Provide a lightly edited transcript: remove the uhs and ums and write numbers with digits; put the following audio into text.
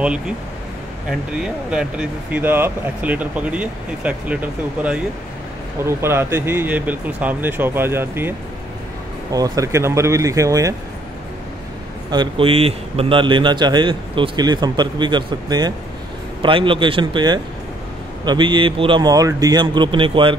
Mall की entry है और एंट्री से सीधा आप एक्सेलेटर पकड़िए, इस एक्सेलेटर से ऊपर आइए और ऊपर आते ही ये बिल्कुल सामने शॉप आ जाती है और सर के नंबर भी लिखे हुए हैं। अगर कोई बंदा लेना चाहे तो उसके लिए संपर्क भी कर सकते हैं। प्राइम लोकेशन पे है। अभी ये पूरा mall DM group ने एक्वायर।